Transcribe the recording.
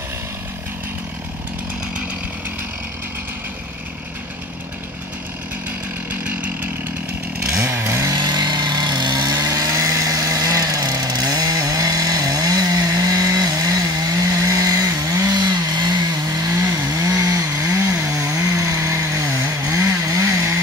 (no speech)